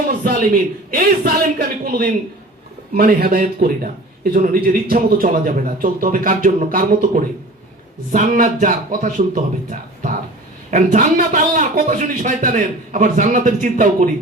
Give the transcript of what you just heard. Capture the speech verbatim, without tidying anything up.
জালিমিন, এই জালেমকে আমি কোনোদিন মানে হেদায়েত করি না। এজন্য নিজের ইচ্ছা মতো চলা যাবে না, চলতে হবে কার জন্য, কার মতো করে? জান্নাত যার, কথা শুনতে হবে তার। জান্নাত আল্লাহর, কথা শুনি শয়তানের, আবার জান্নাতের চিন্তাও করি।